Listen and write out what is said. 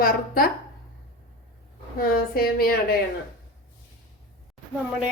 വറുത്ത സേമിയ അടയാണ്. നമ്മുടെ.